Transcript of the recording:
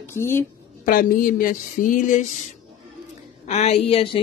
Aqui para mim e minhas filhas. Aí a gente.